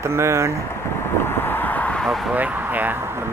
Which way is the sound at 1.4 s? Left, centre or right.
Left.